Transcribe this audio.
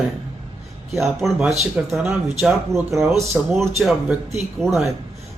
की आपण भाष्य करताना विचारपूर्वक करावं, समोरच्या व्यक्ती कोण आहेत.